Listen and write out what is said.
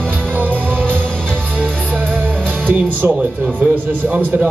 Team Solid versus Amsterdam.